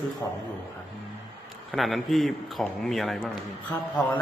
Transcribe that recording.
ซื้อของอยู่ครับ ขณะนั้นพี่ของมีอะไรบ้างพี่ ครับพอ